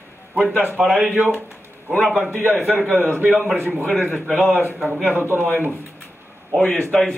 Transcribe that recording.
Cuentas para ello con una plantilla de cerca de 2.000 hombres y mujeres desplegadas en la Comunidad Autónoma de Murcia. Hoy estáis